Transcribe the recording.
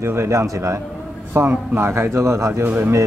就会亮起来，拿开这个它就会灭。